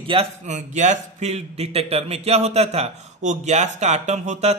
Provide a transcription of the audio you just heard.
Gas field detector में क्या होता था, वो गैस का एटम होता।